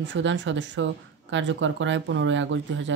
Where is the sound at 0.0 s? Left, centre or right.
Right.